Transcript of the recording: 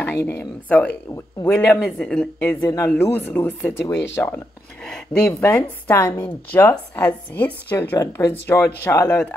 Him. So William is in a lose-lose situation. The event's timing just as his children, Prince George, Charlotte,